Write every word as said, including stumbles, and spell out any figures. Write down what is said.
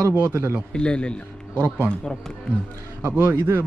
പോകത്തില്ലല്ലോ? ഇല്ല ഇല്ല ഇല്ല, ഉറപ്പാണ്. ഉറപ്പ്. അപ്പോൾ ഇത്.